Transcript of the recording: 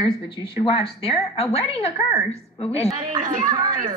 But you should watch. There, a wedding occurs. But we A wedding occurs.